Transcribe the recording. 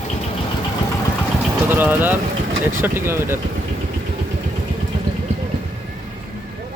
17,061 kilometre.